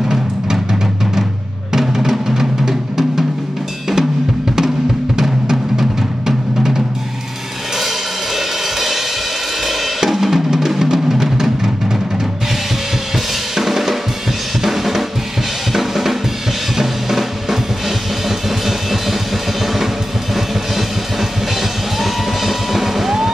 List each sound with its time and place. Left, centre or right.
1.7 s music: centre
5.1 s music: centre
8.4 s music: centre
9.7 s drum kit: centre
13.1 s drum kit: centre
18.7 s music: centre
19.6 s drum kit: centre
20.3 s music: centre